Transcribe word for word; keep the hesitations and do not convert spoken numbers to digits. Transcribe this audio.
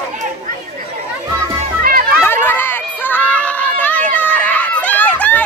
Dai Lorenzo! Dai Lorenzo! Dai, dai!